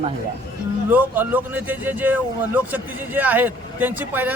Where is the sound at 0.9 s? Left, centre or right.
Centre.